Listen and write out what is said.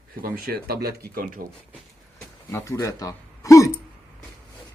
Chyba mi się tabletki kończą. Na Tureta. Chuj!